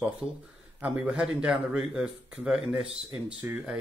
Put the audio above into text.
Bottle, and we were heading down the route of converting this into a